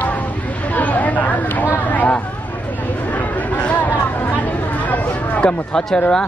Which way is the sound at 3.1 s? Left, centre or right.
Left.